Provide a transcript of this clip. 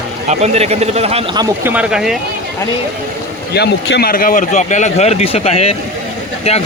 आपण जर एकंदरीत बघा, हा हा मुख्य मार्ग आहे आणि या मुख्य मार्गावर जो आपल्याला घर दिसत आहे त्या.